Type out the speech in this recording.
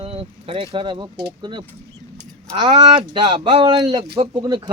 ખરેખર હવે કોકને આ ધાબા વાળાને લગભગ કોકને.